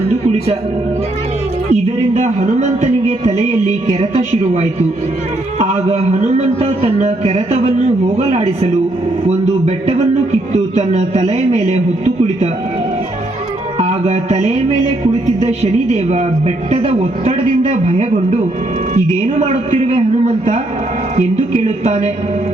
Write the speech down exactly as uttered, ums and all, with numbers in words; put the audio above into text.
ಕುಳಿತ. ಇದರಿಂದ ಹನುಮಂತನಿಗೆ ತಲೆಯಲ್ಲಿ ಕೆರೆತ ಶುರುವಾಯಿತು. ಆಗ ಹನುಮಂತ ತನ್ನ ಕೆರೆತವನ್ನು ಹೋಗಲಾಡಿಸಲು ಒಂದು ಬೆಟ್ಟವನ್ನು ಕಿತ್ತು ತನ್ನ ತಲೆಯ ಮೇಲೆ ಹೊತ್ತು ಕುಳಿತ. ಆಗ ತಲೆಯ ಮೇಲೆ ಕುಳಿತಿದ್ದ ಶನಿದೇವ ಬೆಟ್ಟದ ಒತ್ತಡದಿಂದ ಭಯಗೊಂಡು, ಇದೇನು ಮಾಡುತ್ತಿರುವೆ ಹನುಮಂತ ಎಂದು ಕೇಳುತ್ತಾನೆ.